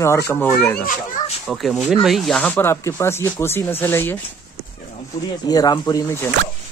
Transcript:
और कम हो जाएगा। ओके मुबीन भाई, यहाँ पर आपके पास ये कोसी नस्ल है, ये रामपुरी में है ना?